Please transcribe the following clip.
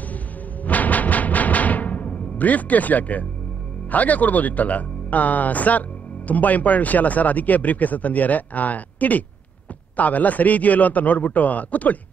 Brief case ಯಾಕೆ? ಹಾಗೆ ಕೊಡ್ಬೋದಿತ್ತಲ್ಲ. Sir, ತುಂಬಾ ಇಂಪಾರ್ಟೆಂಟ್ ವಿಷಯ ಅಲ್ಲ ಸರ್, ಅದಕ್ಕೆ ಬ್ರೀಫ್ ಕೇಸ್ ತಂದಿದ್ದಾರೆ. ಇಡಿ, ತಾವೆಲ್ಲ ಸರಿ ಇದೆಯೋ ಇಲ್ಲೋ ಅಂತ ನೋಡ್ಬಿಟ್ಟು ಕೂತ್ಕೊಳ್ಳಿ.